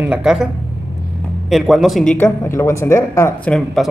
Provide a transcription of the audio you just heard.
En la caja, el cual nos indica, aquí lo voy a encender. Ah, se me pasó.